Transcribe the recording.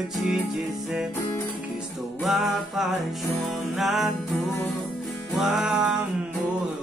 Te dizer que estou apaixonado. O amor.